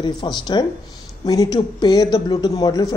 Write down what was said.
First time we need to pair the Bluetooth module.